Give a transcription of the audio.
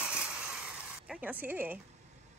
Cắt nhỏ xíu vậy.